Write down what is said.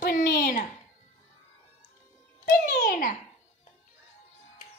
Banana. Banana.